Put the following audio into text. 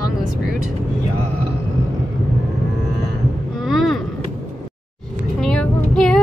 Along this route. Yeah.